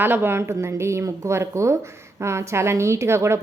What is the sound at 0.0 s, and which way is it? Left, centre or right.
A woman's voice, right.